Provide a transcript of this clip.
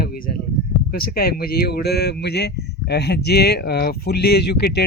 10वी झाली. कसं काय म्हणजे एवढं म्हणजे जे फुल्ली एज्युकेटेड.